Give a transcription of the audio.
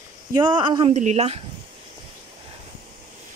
Yo alhamdulillah.